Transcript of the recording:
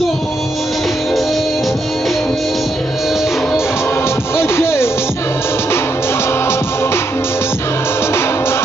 Ok.